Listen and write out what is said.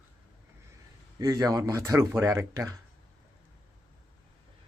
এই যে আমার মাথার উপরে আরেকটা।